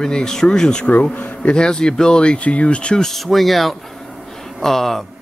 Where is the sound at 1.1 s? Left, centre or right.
Left.